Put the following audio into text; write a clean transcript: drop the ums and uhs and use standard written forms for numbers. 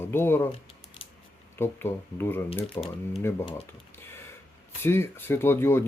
Долара, тобто дуже небагато. Ці світлодіодні